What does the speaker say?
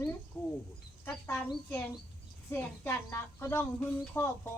คู่ กระตันแจงแสงจันทร์นะก็ต้องหึนข้อพอ